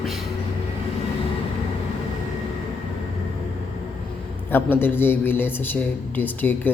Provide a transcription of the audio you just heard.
আপনাদের যে ভিলেজ সে ডিস্ট্রিক্ট।